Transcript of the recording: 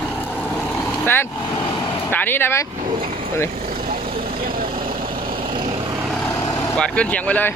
แซน สถานีได้ไหม กวาดขึ้นเฉียงไปเลย